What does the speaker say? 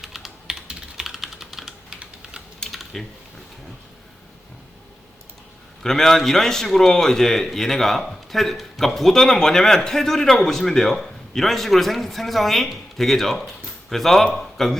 1 이렇게. 그러면 이런 식으로 이제 얘네가 그러니까 border는 뭐냐면 테두리라고 보시면 돼요. 이런 식으로 생성이 되겠죠. 그래서 그러니까.